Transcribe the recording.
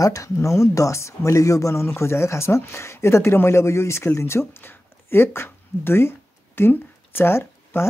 8 9 10। मैले यो बनाउनु खोजेँ खासमा। यतातिर मैले अब यो स्केल दिन्छु, 1 2 3 4 5।